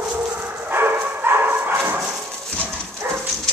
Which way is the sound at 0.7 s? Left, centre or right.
Right.